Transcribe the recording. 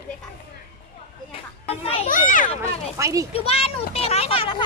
ไปดิ อยู่บ้านหนูเต็มเลยค่ะ